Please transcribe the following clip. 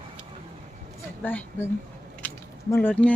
ไปเบิ่ง เบิ่งรถใหญ่